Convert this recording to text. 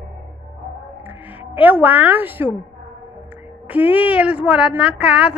Eu acho que eles moraram na casa.